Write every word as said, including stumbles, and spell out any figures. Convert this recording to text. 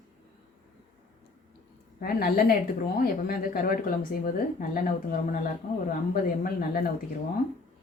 இப்போ நல்லெண்ணெய் எடுத்துக்கிறோம். எப்போவுமே வந்து கருவாட்டு குழம்பு செய்யும்போது நல்லெண்ணெய் ஊற்றுங்க, ரொம்ப நல்லாயிருக்கும். ஒரு ஐம்பது எம்எல் நல்லெண்ணெய் ஊற்றிக்கிடுவோம்.